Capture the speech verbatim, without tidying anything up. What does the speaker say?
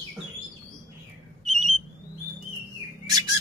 (no speech)